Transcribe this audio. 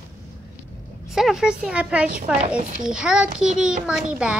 So the first thing I purchased for is the Hello Kitty money bag.